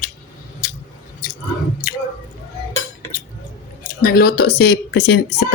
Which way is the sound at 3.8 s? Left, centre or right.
Left.